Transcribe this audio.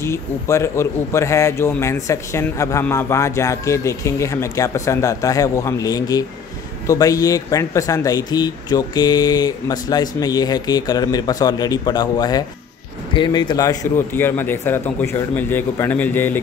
जी ऊपर, और ऊपर है जो मेन सेक्शन। अब हम वहाँ जाके देखेंगे हमें क्या पसंद आता है, वो हम लेंगे। तो भाई ये एक पैंट पसंद आई थी, जो कि मसला इसमें यह है कि ये कलर मेरे पास ऑलरेडी पड़ा हुआ है। फिर मेरी तलाश शुरू होती है और मैं देखता रहता हूँ कोई शर्ट मिल जाए, कोई पैंट मिल जाए।